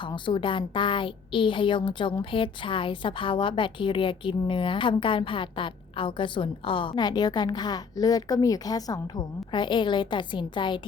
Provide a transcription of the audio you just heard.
ของซูดานใต้ อีฮยงจงเพศชาย สภาวะแบคทีเรียกินเนื้อทำการผ่าตัดเอากระสุนออกขณะเดียวกันค่ะ เลือดก็มีอยู่แค่2ถุง พระเอกเลยตัดสินใจ